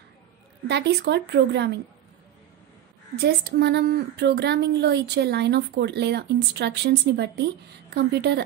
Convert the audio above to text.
That is called programming. Just మనం ప్రోగ్రామింగ్లో ఇచ్చే line of code లేదా ఇన్స్ట్రక్షన్స్ని బట్టి కంప్యూటర్.